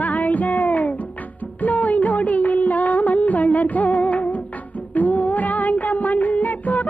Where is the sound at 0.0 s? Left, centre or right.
Left.